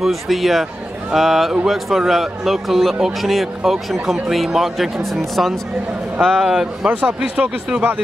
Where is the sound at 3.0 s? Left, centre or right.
Centre.